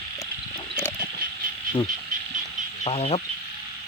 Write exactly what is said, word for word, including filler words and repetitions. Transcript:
นี่ ปลาอะไรครับ